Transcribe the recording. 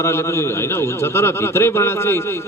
पनि होइन हुन्छ, तर भित्रैबाट चाहिँ।